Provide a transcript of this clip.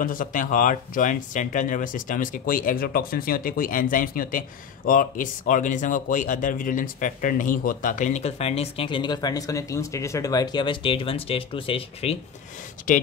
हो सकते हैं heart, joint, central nervous system. इसके कोई एक्सोटॉक्सिन्स नहीं होते, कोई एंजाइम्स नहीं होते और इस ऑर्गेनिज्म का कोई other virulence factor नहीं होता। क्लिनिकल फाइंडिंग्स क्या हैं? क्लिनिकल फाइंडिंग्स को हमने तीन स्टेजेस में डिवाइड किया हुआ है, stage 1, stage 2, stage 3। Stage